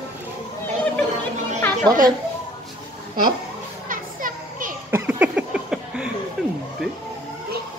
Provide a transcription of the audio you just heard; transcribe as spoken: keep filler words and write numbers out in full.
Bakit? Ha? Masakit. Hindi.